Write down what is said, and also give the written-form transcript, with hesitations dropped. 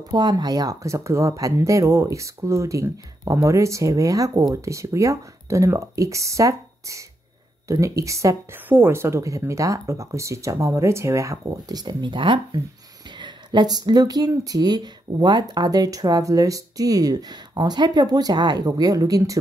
포함하여. 그래서 그거 반대로 excluding 뭐뭐를 제외하고 뜻이고요. 또는 뭐 except 또는 except for 써도 됩니다. 로 바꿀 수 있죠. 뭐뭐를 제외하고 뜻이 됩니다. Let's look into what other travelers do. 살펴보자 이거고요. Look into.